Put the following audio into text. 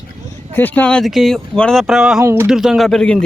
కృష్ణానదికి వరద ప్రవాహం ఉధృతంగా పెరిగింది.